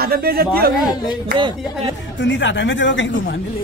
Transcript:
बेइज्जती होगी। तू नहीं चाहता मैं तेरे को कहीं घुमाने ले।